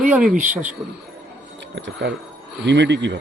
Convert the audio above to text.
আমি বিশ্বাস করি। আচ্ছা, তার রিমেডি কীভাবে?